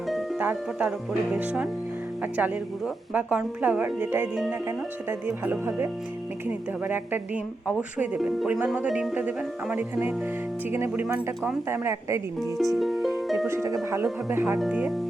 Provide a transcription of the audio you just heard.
হবে। তারপর তার উপরে বেসন আর চালের গুঁড়ো বা কর্নফ্লাওয়ার যেটাই দিন না কেন সেটা দিয়ে ভালোভাবে মেখে নিতে হবে। আর একটা ডিম অবশ্যই দেবেন, পরিমাণ মতো ডিমটা দেবেন। আমার এখানে চিকেনের পরিমাণটা কম, তাই আমরা একটাই ডিম দিয়েছি। এরপর সেটাকে ভালোভাবে হাত দিয়ে।